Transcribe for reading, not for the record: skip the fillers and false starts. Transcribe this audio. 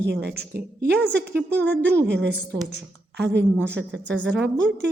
Гілочки я закріпила другий листочок, а ви можете це зробити.